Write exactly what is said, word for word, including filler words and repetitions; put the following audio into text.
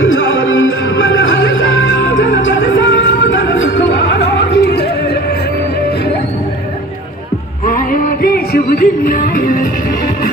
आयो रे शुभ दिन आयो।